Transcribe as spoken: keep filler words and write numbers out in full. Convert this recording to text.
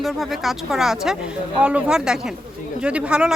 সুন্দরভাবে কাজ করা আছে অল ওভার। দেখেন, যদি ভালো।